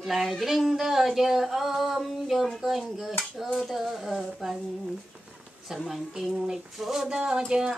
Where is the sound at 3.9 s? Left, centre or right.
Centre.